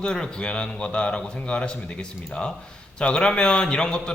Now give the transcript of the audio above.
를 구현하는 거다라고 생각을 하시면 되겠습니다. 자, 그러면 이런 것들.